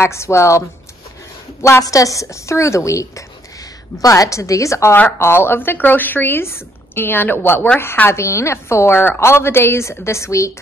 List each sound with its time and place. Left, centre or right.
0.0 s a woman's voice: left
5.2 s a woman's voice: left